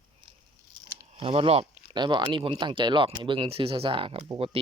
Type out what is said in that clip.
ถามว่าลอกได้บ่อันนี้ผมตั้งใจลอกให้เบิ่งซื่อซ่าๆครับปกติ